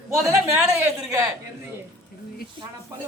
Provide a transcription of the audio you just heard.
முதல்ல மேலே ஏந்திருங்க. நான்.